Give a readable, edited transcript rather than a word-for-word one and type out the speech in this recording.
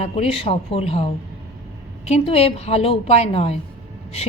করি সফল হও, কিন্তু এ ভালো উপায় নয়।